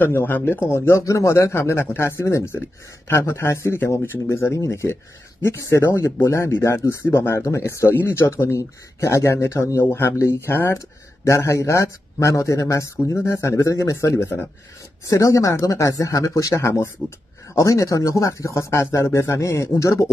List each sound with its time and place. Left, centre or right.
0.0 s speech: left